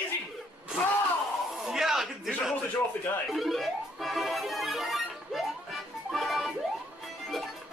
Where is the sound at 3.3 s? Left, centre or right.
Centre.